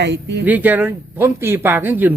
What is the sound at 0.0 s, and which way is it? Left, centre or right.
Speech, right.